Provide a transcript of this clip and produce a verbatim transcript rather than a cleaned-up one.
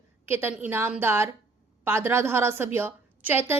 કેતન ઇનામદાર, પાદરા ધારાસભ્ય ચૈતન્ય.